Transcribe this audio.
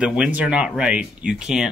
The winds are not right, you can't.